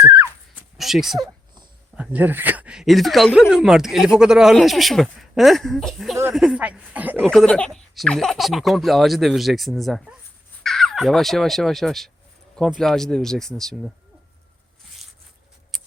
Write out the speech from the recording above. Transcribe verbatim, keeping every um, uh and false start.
Düşeceksin. Lera, Elif'i kaldıramıyor mu artık? Elif o kadar ağırlaşmış mı? Dur sen. O kadar. Şimdi şimdi komple ağacı devireceksiniz ha. Yavaş yavaş yavaş yavaş. Komple ağacı devireceksiniz şimdi.